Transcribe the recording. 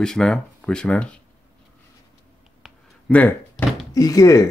보이시나요? 보이시나요? 네, 이게